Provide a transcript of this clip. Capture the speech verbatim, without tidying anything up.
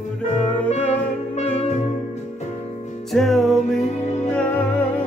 Tell me now.